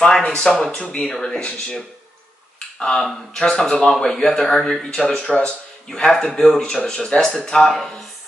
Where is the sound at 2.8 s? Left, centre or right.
Centre.